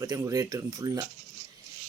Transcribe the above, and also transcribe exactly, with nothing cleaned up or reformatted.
பற்றி உங்களுக்கு ரேட் இருக்கும் ஃபுல்லாக.